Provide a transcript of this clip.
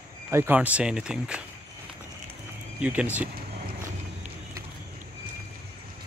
I can't say anything. You can see.